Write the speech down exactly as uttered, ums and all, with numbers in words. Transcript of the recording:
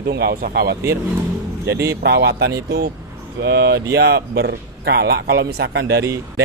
Itu nggak usah khawatir. Jadi perawatan itu eh, dia berkala. Kalau misalkan dari